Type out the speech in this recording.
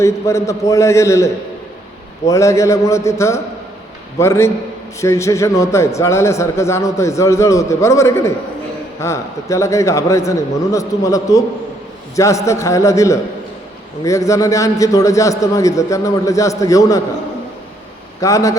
इथपर्यंत पोळल्या गेलेलं आहे. पोळल्या गेल्यामुळं तिथं बर्निंग सेन्सेशन होत आहे, जळाल्यासारखं जाणवतं आहे, जळजळ होते, बरोबर आहे की नाही? हां, तर त्याला काही घाबरायचं नाही. म्हणूनच तुम्हाला तूप जास्त खायला दिलं. मग एक जणाने आणखी थोडं जास्त मागितलं, त्यांना म्हटलं जास्त घेऊ नका. का नका?